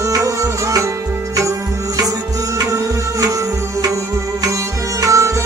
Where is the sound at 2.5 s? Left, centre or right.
Right.